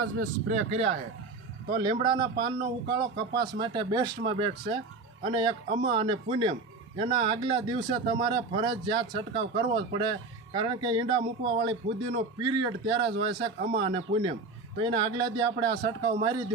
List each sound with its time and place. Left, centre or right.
0.2 s speech: right
1.7 s a man's voice: centre